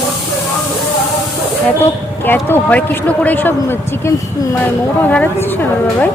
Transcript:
এত এত হরে কৃষ্ণ করে এইসব চিকেন মোমো ঝাড়াচ্ছিস কেন বাবাই?